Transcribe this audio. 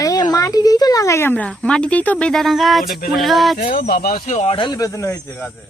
মাটিতেই তো লাগাই আমরা, মাটিতেই তো বেদানা গাছ, কুল গাছ। বাবা সে অঢেল বেদনা হয়েছে গাছে।